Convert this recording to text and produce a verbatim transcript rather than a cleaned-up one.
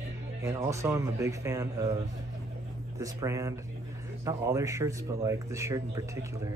And also I'm a big fan of this brand. Not all their shirts, but like this shirt in particular.